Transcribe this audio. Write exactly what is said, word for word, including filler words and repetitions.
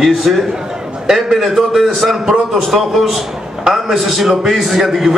Έμπαινε τότε σαν πρώτος στόχος άμεσης υλοποίησης για την κυβέρνηση.